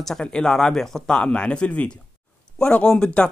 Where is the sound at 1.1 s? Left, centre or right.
Centre.